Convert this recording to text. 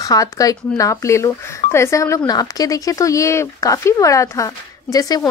हाथ का एक नाप ले लो। तो ऐसे हम लोग नाप के देखे तो ये काफ़ी बड़ा था। जैसे।